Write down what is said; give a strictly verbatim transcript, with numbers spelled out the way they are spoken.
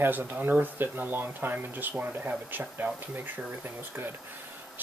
Hasn't unearthed it in a long time and just wanted to have it checked out to make sure everything was good.